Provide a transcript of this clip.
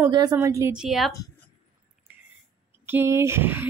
हो गया समझ लीजिए आप कि।